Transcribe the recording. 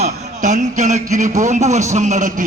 Ton കണക്കിന് bomb വർഷം നടത്തി.